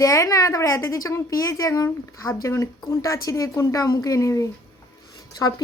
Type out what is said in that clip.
দেয় না, তারপরে এত কিছু এখন পেয়েছে, এখন ভাবছে এখন কোনটা ছিঁড়ে কোনটা মুখে নেবে সব।